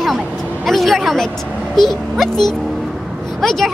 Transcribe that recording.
Helmet. I mean your helmet. Whoopsie. Where's your